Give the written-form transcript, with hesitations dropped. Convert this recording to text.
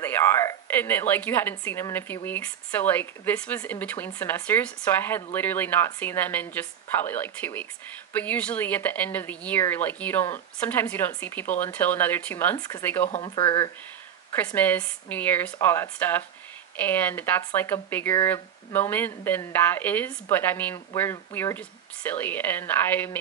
They are. And then like you hadn't seen them in a few weeks. So like this was in between semesters, so I had literally not seen them in just probably like 2 weeks. But usually at the end of the year, like you don't, sometimes you don't see people until another 2 months because they go home for Christmas, New Year's, all that stuff. And that's like a bigger moment than that is. But I mean, we were just silly, and I